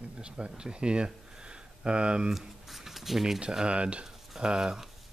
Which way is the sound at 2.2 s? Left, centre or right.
Centre.